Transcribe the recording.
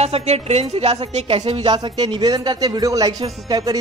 जा सकते हैं, ट्रेन से जा सकते हैं, कैसे भी जा सकते हैं। निवेदन करते हैं वीडियो को like share subscribe करिए।